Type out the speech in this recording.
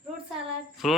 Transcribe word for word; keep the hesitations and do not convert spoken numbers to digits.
Fruit salad. Fruit.